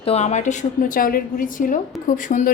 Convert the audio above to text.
তো আমার একটা শুকনো চাউলের গুঁড়ি ছিল, খুব সুন্দর।